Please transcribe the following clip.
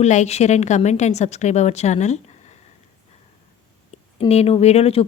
Like, share and comment and subscribe our channel. నేను వీడియోలో